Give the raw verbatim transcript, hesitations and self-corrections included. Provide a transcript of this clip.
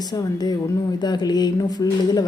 வந்து ஒன்றும் இதாகலையே, இன்னும் ஃபுல் இதில்.